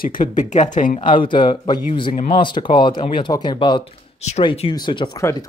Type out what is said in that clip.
You could be getting out there by using a MasterCard, and we are talking about straight usage of credit.